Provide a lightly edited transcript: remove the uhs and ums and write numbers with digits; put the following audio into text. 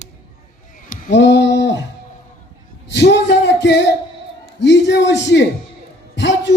수원산악회 이재원 씨, 파주.